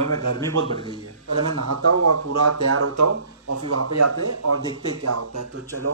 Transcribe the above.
में गर्मी बहुत बढ़ गई है। पहले मैं नहाता हूँ और पूरा तैयार होता हूँ और फिर वहाँ पे जाते हैं और देखते हैं क्या होता है। तो चलो।